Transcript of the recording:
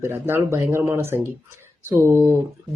பேர். அந்த ஆளும் பயங்கரமான சங்கி. ஸோ.